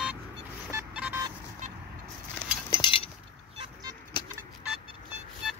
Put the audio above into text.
(no speech)